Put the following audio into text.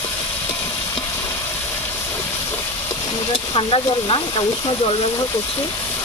এটা ঠান্ডা জল না, এটা উষ্ণ জল ব্যবহার করছি।